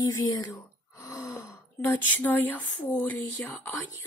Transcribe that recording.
Не верю. Ночная фурия. Они.